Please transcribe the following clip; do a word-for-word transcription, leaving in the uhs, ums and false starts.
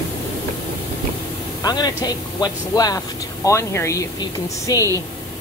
I'm gonna take what's left on here. If you can see,